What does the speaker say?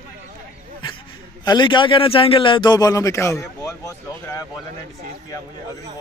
अली क्या कहना चाहेंगे दो बॉलों पे क्या होगा? बॉल बहुत स्लो कराया, बॉलर ने डिसीव किया मुझे। अगली।